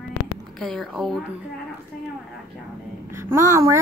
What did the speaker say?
Because you're old. Because I don't sing on it like y'all do. Mom, where?